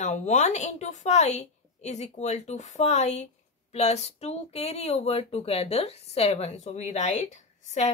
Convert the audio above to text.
Now 1 into 5 is equal to 5 plus 2 carry over together 7. So we write 7.